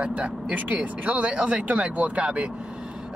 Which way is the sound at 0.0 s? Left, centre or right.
Right.